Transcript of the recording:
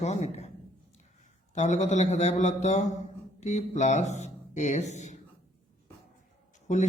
সমান এটা। তাহলে কত লেখা যায় বলতো? T plus S whole।